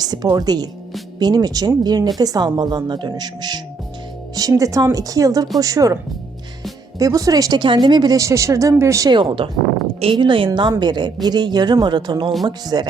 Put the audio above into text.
Spor değil, benim için bir nefes alma alanına dönüşmüş. Şimdi tam 2 yıldır koşuyorum. Ve bu süreçte kendime bile şaşırdığım bir şey oldu. Eylül ayından beri biri yarım maraton olmak üzere.